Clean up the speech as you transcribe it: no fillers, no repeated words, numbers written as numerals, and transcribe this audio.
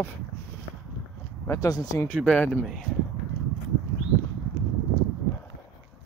That doesn't seem too bad to me.